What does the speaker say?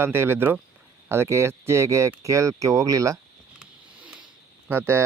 ಅಂತ ಹೇಳಿದರು. ಅದಕ್ಕೆ ಹೆಚ್ಚಿಗೆ ಕೇಳಲಿಕ್ಕೆ ಹೋಗಲಿಲ್ಲ. ಮತ್ತು.